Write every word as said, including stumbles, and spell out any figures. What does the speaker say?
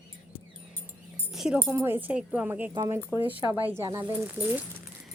কীরকম হয়েছে একটু আমাকে কমেন্ট করে সবাই জানাবেন প্লিজ।